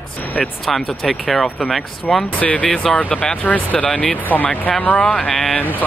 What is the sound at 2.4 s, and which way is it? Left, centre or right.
Speech, left.